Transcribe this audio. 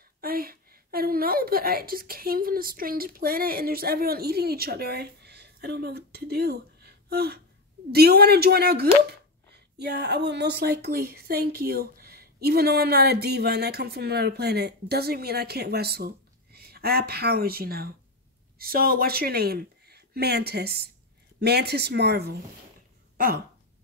I don't know, but I just came from a strange planet and there's everyone eating each other. I don't know what to do. Do you want to join our group? Yeah, I will most likely. Thank you. Even though I'm not a diva and I come from another planet, doesn't mean I can't wrestle. I have powers, you know. So, what's your name? Mantis. Mantis Marvel. Oh.